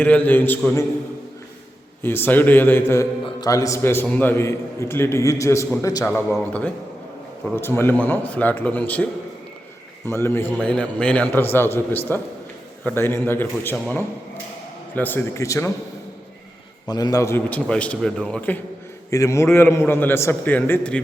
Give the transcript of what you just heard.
Interior చేయించుకొని ఈ side ఏదైతే ఖాళీ స్పేస్ ఉందో అవి యూటిలిటీ యూజ్ చేసుకుంటే చాలా బాగుంటుంది. చూడవచ్చు. మళ్ళీ మనం ఫ్లాట్లో నుంచి మళ్ళీ మీకు main main entrance దాకా చూపిస్తా. ఇక్కడ డైనింగ్ దగ్గరికి వచ్చాం మనం. ప్లస్ ఇది కిచెను, మనం ఇందాక చూపించిన first bedroom. Okay, ఇది 3300 SFT అండి. 3.